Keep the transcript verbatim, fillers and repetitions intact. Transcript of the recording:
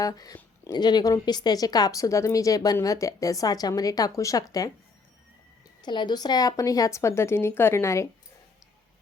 जेणेकरून पिस्त्याचे कापसुद्धा तुम्ही जे बनवते त्या साच्यामध्ये टाकू शकता. चला, दुसऱ्या आपण ह्याच पद्धतीने करणार आहे.